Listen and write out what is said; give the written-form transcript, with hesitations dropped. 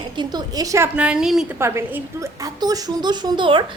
কিন্তু এসে আপনারা নিয়ে নিতে পারবেন। এগুলো এত সুন্দর সুন্দর।